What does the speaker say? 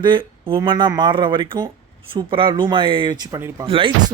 உமனாக மாறுற வரைக்கும் சூப்பராக லூமா ஏஐ வச்சு பண்ணியிருப்பாங்க. லைக்ஸ்.